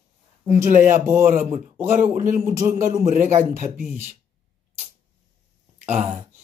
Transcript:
Ntlo ya bora mo o ka re o ne le motho nka no mo reka a nthapiša. Ah.